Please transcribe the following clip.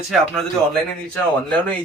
আপনারা যদি অনলাইনে নিতে চান, অনলাইনে।